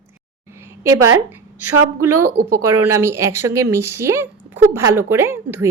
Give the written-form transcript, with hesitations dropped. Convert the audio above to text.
এবার সবগুলো উপকরণ আমি একসঙ্গে মিশিয়ে খুব ভালো করে ধুয়ে।